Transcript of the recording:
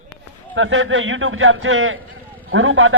तसेच युट्यूबचे आमचे गुरु.